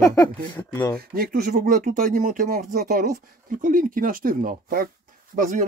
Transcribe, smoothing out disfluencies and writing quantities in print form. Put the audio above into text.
No. Niektórzy w ogóle tutaj nie mają amortyzatorów, tylko linki na sztywno, tak? Bazują.